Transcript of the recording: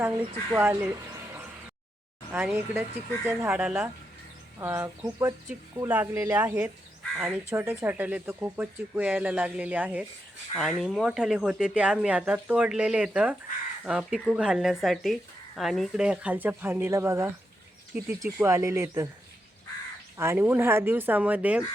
चांगले चिकू आले. आणि इकडे चिकूच्या झाडाला खूपच चिक्कू लागलेले आहेत आणि छोटे छोटेले तर खूपच चिकू यायला लागलेले आहेत आणि मोठाले होते ते आम्ही आता तोडलेले आहेत पिकू घालण्यासाठी. आणि इकडे ह्या खालच्या फांदीला बघा किती चिकू आलेले आहेत. आणि उन्हाळा दिवसामध्ये.